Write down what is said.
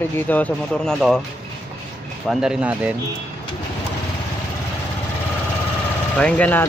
Dito sa motor na to, paandarin natin. Pakinggan natin.